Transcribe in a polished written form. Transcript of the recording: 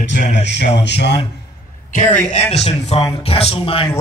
Turner Show and Shine. Gary Anderson from Castlemaine.